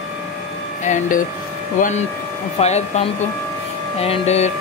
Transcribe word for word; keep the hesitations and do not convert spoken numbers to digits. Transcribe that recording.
and one fire pump and.